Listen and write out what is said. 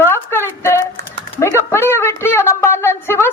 வாக்களித்து மிகப்பெரிய வெற்றியை நம்ம அண்ணன் சிவ.